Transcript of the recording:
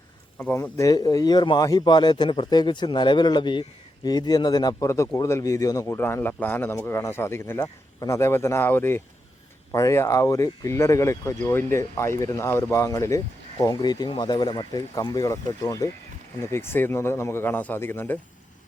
അപ്പം ഈ ഒരു മാഹി പാലത്തിന് പ്രത്യേകിച്ച് നിലവിലുള്ള വീതി എന്നതിനപ്പുറത്ത് കൂടുതൽ വീതിയൊന്നും കൂട്ടാനുള്ള പ്ലാൻ നമുക്ക് കാണാൻ സാധിക്കുന്നില്ല. പിന്നെ അതേപോലെ തന്നെ ആ ഒരു പഴയ ആ ഒരു പില്ലറുകളൊക്കെ ജോയിന്റ് ആയി വരുന്ന ആ ഒരു ഭാഗങ്ങളിൽ കോൺക്രീറ്റിങ്ങും അതേപോലെ മറ്റ് കമ്പികളൊക്കെ ഇട്ടുകൊണ്ട് ഒന്ന് ഫിക്സ് ചെയ്യുന്നത് നമുക്ക് കാണാൻ സാധിക്കുന്നുണ്ട്.